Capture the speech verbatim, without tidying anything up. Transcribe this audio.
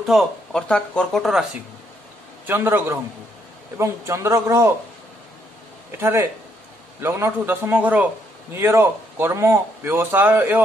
ଅର୍ଥାତ୍ କର୍କଟ ରାଶିକୁ ଚନ୍ଦ୍ରଗ୍ରହଙ୍କୁ ଏବଂ ଚନ୍ଦ୍ରଗ୍ରହ ଏଠାରେ ଲଗ୍ନଠୁ ଦଶମ ଘର ନିଜର କର୍ମ ବ୍ୟବସାୟ।